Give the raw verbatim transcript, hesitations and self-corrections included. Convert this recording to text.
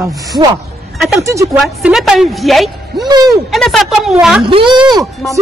Voix. Attends, tu dis quoi? Ce n'est pas une vieille? Non. Elle n'est pas comme moi. Non.